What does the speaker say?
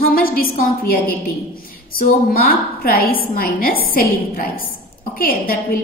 How much discount we are getting? So mark price minus selling price. Okay, that will